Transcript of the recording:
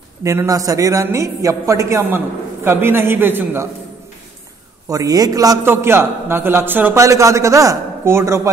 నేను నా శరీరాన్ని ఎప్పటికీ అమ్మను. కభీ నహీ బేచుంగా. और 1 लाख तो क्या, నాకు 1,00,000 రూపాయలు కాదు కదా, కోటి రూపాయలు.